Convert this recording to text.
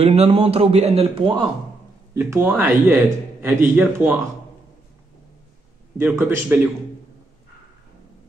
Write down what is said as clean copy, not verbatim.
قالوا لنا نمونطريو بان ال point A هي هادي، هادي هي ال point A. نديرو هكا باش تبان لكم.